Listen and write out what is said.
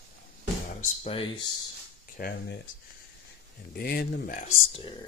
A lot of space, cabinets, and then the master.